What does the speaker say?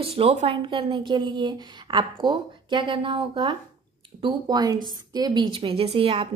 slope find करने के लिए आपको क्या करना होगा, 2 पॉइंट्स के बीच में, जैसे ये